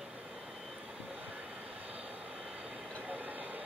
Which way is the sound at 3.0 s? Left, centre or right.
Right.